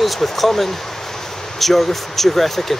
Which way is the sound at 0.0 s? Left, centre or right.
Centre.